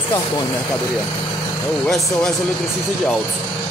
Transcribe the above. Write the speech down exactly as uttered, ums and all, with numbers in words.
Cartões, mercadoria. É o S O S Eletricista de Altos.